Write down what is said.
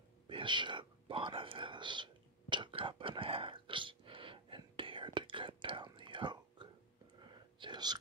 Bishop Boniface took up an axe and dared to cut down the oak. This